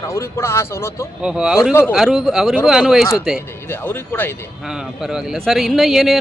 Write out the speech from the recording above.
ಅವ್ರಿಗೆ ಕೂಡ ಆ ಸವಲತ್ತು. ಓಹೋ, ಅವರಿಗೂ ಅನ್ವಯಿಸುತ್ತೆ. ಇದೆ, ಅವ್ರಿಗೆ ಕೂಡ ಇದೆ. ಹಾಂ, ಪರವಾಗಿಲ್ಲ ಸರ್. ಇನ್ನೂ ಏನೇನು?